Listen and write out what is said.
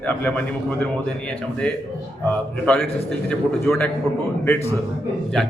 आपल्या माननीय मुख्यमंत्री महोदयांनी याच्यामध्ये जे टॉयलेट्स असतील त्याचे photo, geo tag photo, dates म्हणजे.